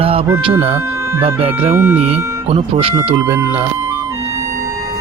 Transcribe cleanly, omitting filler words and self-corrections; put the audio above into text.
আবর্জনা বা ব্যাকগ্রাউন্ড নিয়ে কোনো প্রশ্ন তুলবেন না।